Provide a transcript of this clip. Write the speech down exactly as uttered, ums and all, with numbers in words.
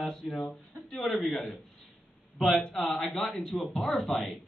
You know, do whatever you gotta do. But uh, I got into a bar fight.